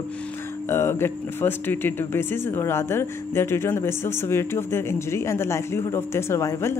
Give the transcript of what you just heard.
get first treated basis, or rather they are treated on the basis of severity of their injury and the likelihood of their survival.